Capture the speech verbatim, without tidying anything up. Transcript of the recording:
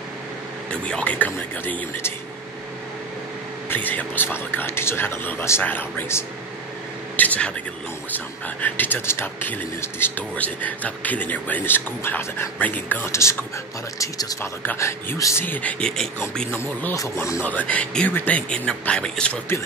That we all can come together in unity. Please help us, Father God. Teach us how to love outside our race. Teach us how to get along with somebody. Teach us to stop killing in these stores and stop killing everybody in the schoolhouse and bringing guns to school. Father, teach us, Father God. You said it ain't gonna be no more love for one another. Everything in the Bible is fulfilling.